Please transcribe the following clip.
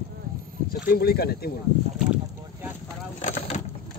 So timbul ikan ya, timbul.